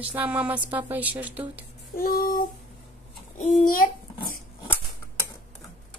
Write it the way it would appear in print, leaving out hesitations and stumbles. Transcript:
Шла, мама с папой еще ждут? Ну, нет.